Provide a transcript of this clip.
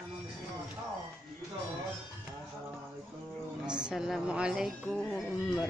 Assalamualaikum.